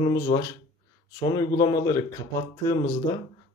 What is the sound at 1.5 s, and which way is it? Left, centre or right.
Speech, centre.